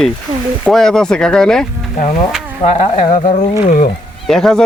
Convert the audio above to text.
কয় হাত আছে কাকা এনে? 1000 উপর হইব। 1000।